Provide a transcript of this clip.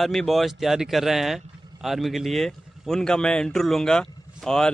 Army boys तैयारी कर रहे हैं आर्मी के लिए, उनका मैं इंटरव्यू लूँगा। और।